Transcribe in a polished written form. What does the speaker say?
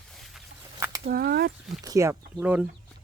ปาดเขียบหล่น